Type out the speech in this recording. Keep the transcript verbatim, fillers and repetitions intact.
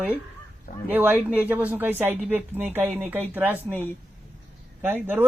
हे वाईट नाही, याच्यापासून काही साईड इफेक्ट नाही, काही नाही, काही त्रास नाही. काय दररोज.